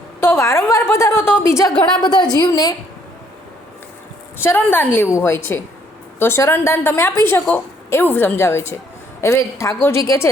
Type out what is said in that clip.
તો વારંવાર પધારો તો બીજા ઘણા બધા જીવને શરણદાન લેવું હોય છે, તો શરણદાન તમે આપી શકો એવું સમજાવે છે. હવે ઠાકોરજી કહે છે.